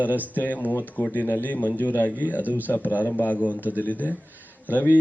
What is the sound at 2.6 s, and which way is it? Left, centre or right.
Speech, left.